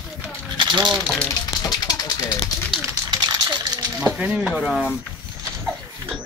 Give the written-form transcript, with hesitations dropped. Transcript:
Okey. Ma keni میارم.